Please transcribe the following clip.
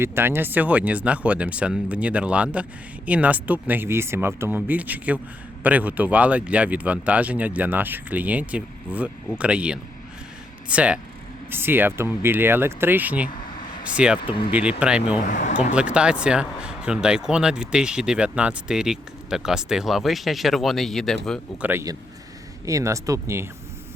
Вітання! Сьогодні знаходимося в Нідерландах і наступних 8 автомобільчиків приготували для відвантаження для наших клієнтів в Україну. Це всі автомобілі електричні, всі автомобілі преміум комплектація, Hyundai Kona 2019 рік, така стигла вишня червоний їде в Україну. І наступні.